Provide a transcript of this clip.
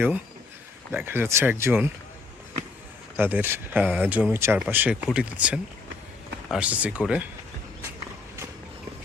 দেখা যাচ্ছে একজন তাদের জমির চারপাশে খুঁটি দিচ্ছেন আরসিসি করে।